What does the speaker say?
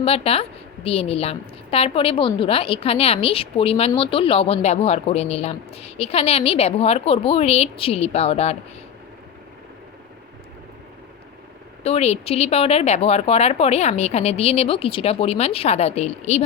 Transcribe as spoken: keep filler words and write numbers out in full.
বাটা দিয়ে নিলাম। তারপরে বন্ধুরা, এখানে আমি পরিমাণ মতো লবণ ব্যবহার করে নিলাম। এখানে আমি ব্যবহার করব red chilli powder. তো red chilli powder ব্যবহার করার পরে আমি এখানে দিয়ে নেব কিছুটা পরিমাণ সাদা তেল। এই।